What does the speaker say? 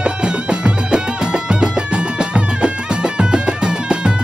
(no speech)